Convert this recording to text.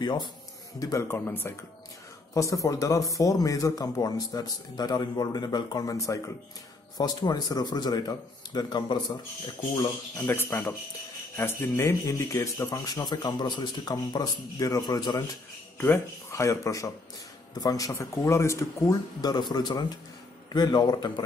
Of the Bell-Coleman cycle. First of all, there are four major components that are involved in a Bell-Coleman cycle. First one is a refrigerator, then compressor, a cooler and expander. As the name indicates, the function of a compressor is to compress the refrigerant to a higher pressure. The function of a cooler is to cool the refrigerant to a lower temperature.